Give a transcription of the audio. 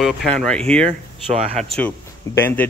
Oil pan right here, so I had to bend it.